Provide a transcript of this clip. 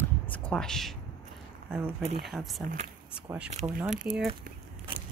Squash. I already have some squash going on here.